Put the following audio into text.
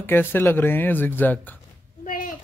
कैसे लग रहे हैं जिगजैग? बड़े।